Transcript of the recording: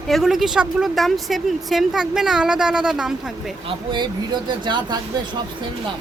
এগুলো কি সবগুলোর দাম সেম সেম থাকবে না আলাদা আলাদা দাম থাকবে? আপু, এই ভিডিওতে যা থাকবে সব সেম দাম।